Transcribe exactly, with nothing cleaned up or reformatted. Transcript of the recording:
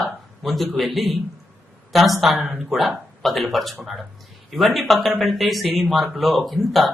ముందుకు వెళ్ళి తన స్థానాన్ని కూడా బదులుపరుచుకున్నాడు. ఇవన్నీ పక్కన పెడితే సినీ మార్క్ లో ఒకంత.